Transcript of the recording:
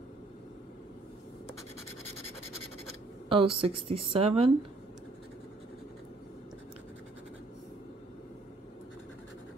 067.